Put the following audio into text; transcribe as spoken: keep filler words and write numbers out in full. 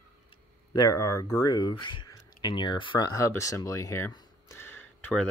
There are grooves in your front hub assembly here to where